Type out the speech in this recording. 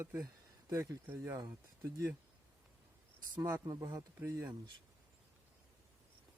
Декілька ягод, тоді смак набагато приємніший.